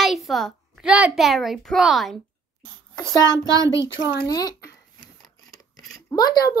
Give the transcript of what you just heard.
Flavour Glowberry Prime. So I'm going to be trying it. Wonder